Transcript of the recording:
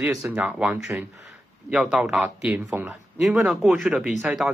业生涯完全要到达巅峰了。因为呢，过去的比赛大。